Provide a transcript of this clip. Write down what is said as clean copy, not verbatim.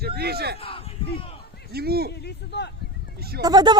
Ближе! К нему! Еще! Давай, давай.